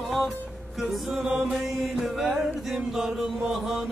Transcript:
Kızına meyil verdim, darılma hanım.